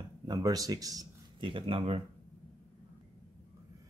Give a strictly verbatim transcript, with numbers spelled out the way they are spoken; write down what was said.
Number six, ticket number.